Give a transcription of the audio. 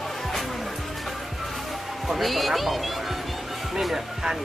คนไม่ตัวหน้าป่องออกมานี่เนี่ยท่าน